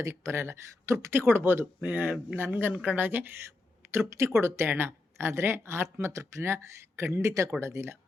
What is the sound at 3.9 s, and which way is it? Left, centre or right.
Speech, right.